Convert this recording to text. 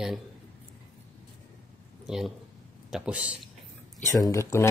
Yan. Yan. Tapos, isundot ko na.